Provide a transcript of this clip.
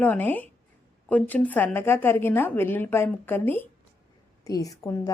లోనే కొంచెం సన్నగా తరిగిన వెల్లుల్లిపాయ ముక్కల్ని తీసుకుందాం.